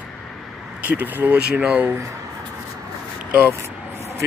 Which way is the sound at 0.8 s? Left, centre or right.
Right.